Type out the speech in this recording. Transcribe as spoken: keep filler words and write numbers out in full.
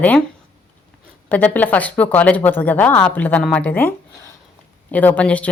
అది పెద్ద పిల్ల first PU college పోతుంది కదా, ఆ పిల్లది అనమాట ఇది. ఇది ఓపెన్ చేసి.